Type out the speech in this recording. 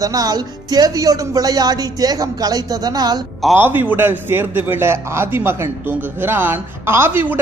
தேவியோடும் விளையாடி தேகம் களைத்ததனால் ஆவி உடல் சேர்ந்து விழ ஆதிமகன் தூங்குகிறான். ஆவி உடல்.